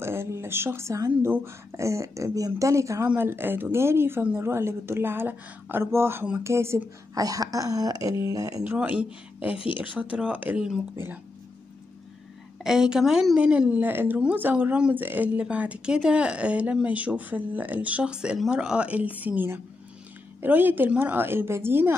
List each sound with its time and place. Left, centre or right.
0.0 s a woman's voice: right
3.2 s speech: right
7.2 s speech: right
8.7 s speech: right
12.6 s speech: centre
13.4 s speech: centre
13.7 s speech: right